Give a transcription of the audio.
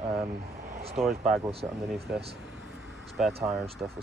Storage bag will sit underneath this. Spare tyre and stuff will